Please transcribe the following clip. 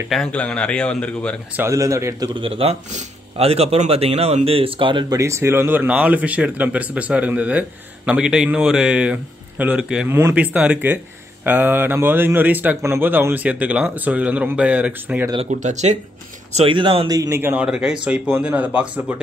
டேங்க்கில் அங்கே நிறையா வந்திருக்கு பாருங்கள். ஸோ அதுலேருந்து அப்படியே எடுத்து கொடுக்குறது தான். அதுக்கப்புறம் பார்த்தீங்கன்னா வந்து ஸ்கார்லெட் படிஸ், இதில் வந்து ஒரு 4 ஃபிஷ் எடுத்துட்டோம், பெருசு பெருசாக இருந்தது. நம்மக்கிட்ட இன்னும் ஒரு எவ்வளோ இருக்குது, 3 பீஸ் தான் இருக்குது. நம்ம வந்து இன்னும் ரீஸ்டாக் பண்ணும்போது அவங்களும் சேர்த்துக்கலாம். ஸோ இது வந்து ரொம்ப ரெக்ஸ் பண்ணி இடத்துல கொடுத்தாச்சு. ஸோ இதுதான் வந்து இன்றைக்கான order guys. So இப்போ வந்து நான் அதை பாக்ஸில் போட்டு